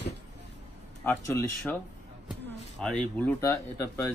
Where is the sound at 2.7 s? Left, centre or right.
Centre.